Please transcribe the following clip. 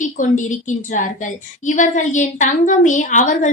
கொண்டிருக்கின்றார்கள். இவர்கள் என் தங்கமே, அவர்கள்.